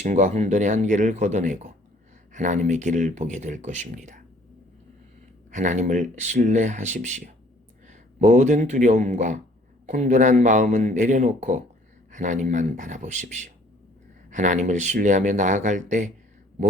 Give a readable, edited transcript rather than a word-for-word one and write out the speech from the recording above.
의심과 혼돈의 안개를 걷어내고 하나님의 길을 보게 될 것입니다. 하나님을 신뢰하십시오. 모든 두려움과 혼돈한 마음은 내려놓고 하나님만 바라보십시오. 하나님을 신뢰하며 나아갈 때.